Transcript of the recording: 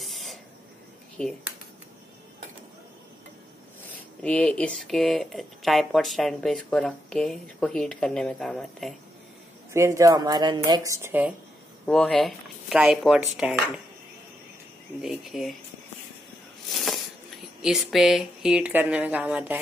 ये इसके tripod stand पे इसको रख के इसको हीट करने में काम आता है। फिर जो हमारा नेक्स्ट है वो है ट्राइपॉड स्टैंड। देखिए इस पे हीट करने में काम आता है।